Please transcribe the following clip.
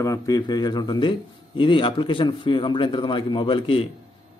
మనం పే చేయాల్సి ఉంటుంది. ఇది application fee complete అయిన తర్వాత మనకి మొబైల్కి.